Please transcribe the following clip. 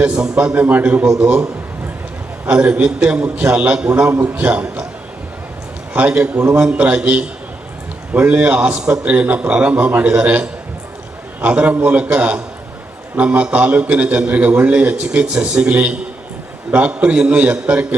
ಸಂಪಾದನೆ ಮಾಡಿರ್ಬೋದು, ಆದರೆ ವಿದ್ಯೆ ಮುಖ್ಯ ಅಲ್ಲ, ಗುಣ ಮುಖ್ಯ ಅಂತ. ಹಾಗೆ ಗುಣವಂತರಾಗಿ ಒಳ್ಳೆಯ ಆಸ್ಪತ್ರೆಯನ್ನು ಪ್ರಾರಂಭ ಮಾಡಿದ್ದಾರೆ. ಅದರ ಮೂಲಕ ನಮ್ಮ ತಾಲೂಕಿನ ಜನರಿಗೆ ಒಳ್ಳೆಯ ಚಿಕಿತ್ಸೆ ಸಿಗಲಿ, ಡಾಕ್ಟ್ರು ಇನ್ನೂ ಎತ್ತರಕ್ಕೆ.